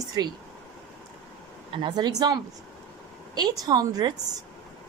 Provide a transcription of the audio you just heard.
3. Another example, 8 hundredths.